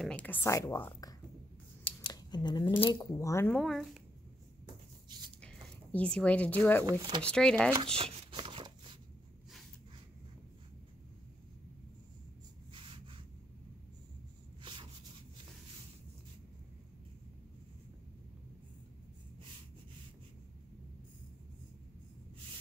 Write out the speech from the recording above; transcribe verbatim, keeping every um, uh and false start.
Make a sidewalk. And then I'm gonna make one more. Easy way to do it with your straight edge.